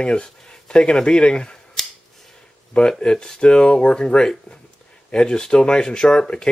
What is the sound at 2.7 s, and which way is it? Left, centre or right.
Speech, left.